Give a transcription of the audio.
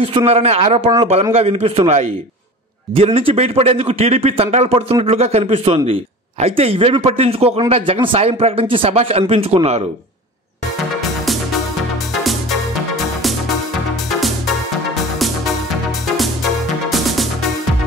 ఇస్తున్నారనే ఆరోపణలు బలంగా వినిపిస్తున్నాయి. దీని నుంచి బయటపడేందుకు టీడీపీ తంటాలు పడుతున్నట్లుగా కనిపిస్తోంది. అయితే ఇవేమి పట్టించుకోకుండా జగన్ సాయం ప్రకటించి సభాష్ అనిపించుకున్నారు.